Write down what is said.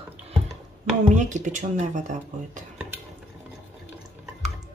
Но у меня кипяченая вода будет.